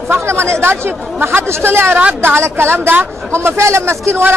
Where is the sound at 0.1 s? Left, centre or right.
Right.